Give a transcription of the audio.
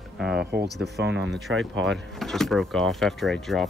holds the phone on the tripod just broke off after I dropped.